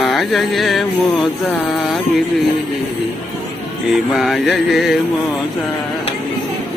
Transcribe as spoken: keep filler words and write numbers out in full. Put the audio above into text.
మాయయేమో జాబిలి, ఈ మాయయేమో జాబిలి.